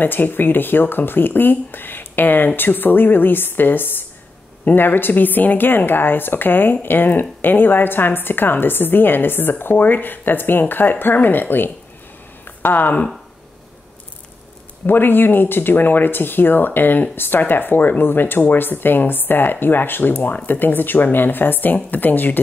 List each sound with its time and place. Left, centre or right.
0.0 s speech: left
12.4 s a sound: left
14.9 s speech: left